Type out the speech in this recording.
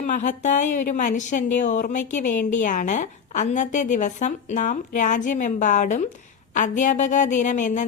മഹത്തായ ഒരു മനുഷ്യന്റെ ഓർമ്മയ്ക്ക് വേണ്ടിയാണ് അന്നത്തെ ദിവസം നാം രാജ്യമെമ്പാടും അധ്യാപക ദിനം എന്ന